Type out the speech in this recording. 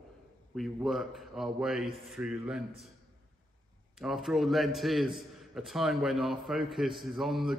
we work our way through Lent. After all, Lent is a time when our focus is on the